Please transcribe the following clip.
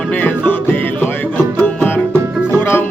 মনে যদি লয় গো তোমার। পুরা।